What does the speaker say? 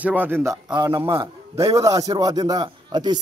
ಆಶೀರ್ವಾದದಿಂದ, ನಮ್ಮ ದೈವದ ಆಶೀರ್ವಾದದಿಂದ ಅತಿ.